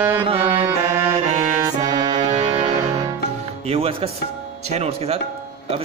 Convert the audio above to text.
म ग रे सा। ये हुआ इसका 6 नोट्स के साथ। अब।